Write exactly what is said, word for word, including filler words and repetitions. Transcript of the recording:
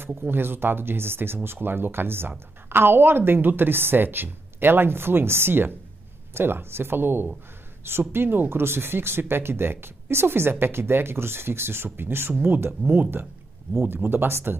Com o resultado de resistência muscular localizada. A ordem do triset, ela influencia? Sei lá, você falou supino, crucifixo e pec deck. E se eu fizer pec deck, crucifixo e supino? Isso muda? Muda. Muda e muda bastante.